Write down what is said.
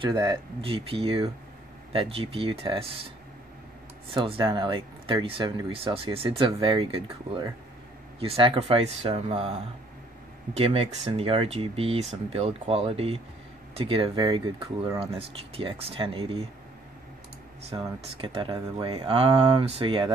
After that GPU test, it settles down at like 37 degrees Celsius. It's a very good cooler. You sacrifice some gimmicks in the RGB, some build quality, to get a very good cooler on this GTX 1080. So let's get that out of the way. So yeah,